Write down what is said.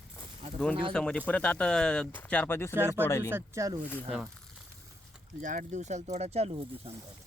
2 आता पुन्हा दिवसामध्ये परत आता 4-5 दिवस लगेच चार पाच तोडायला येईल. दिवसात चालू होती हा. हा. म्हणजे 8 दिवसाला तोडा चालू होती समजा.